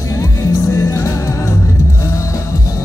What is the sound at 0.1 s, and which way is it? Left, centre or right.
Music, left.